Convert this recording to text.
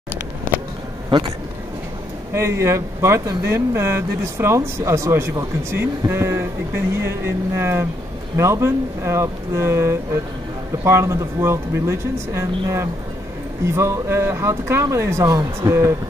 Oké. Hey Bart en Wim, dit is Frans, zoals je wel kunt zien. Ik ben hier in Melbourne op de Parliament of World Religions en Ivo houdt de camera in zijn hand.